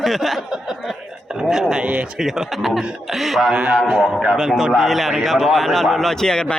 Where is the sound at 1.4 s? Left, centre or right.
Centre.